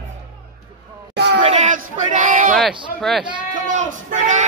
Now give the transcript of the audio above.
Spread out, spread out! Press, press. Come on, spread out!